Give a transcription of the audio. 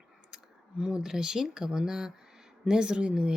Мудра жінка, вона не зруйнує.